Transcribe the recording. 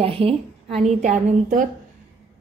आहे. आणि त्यानंतर.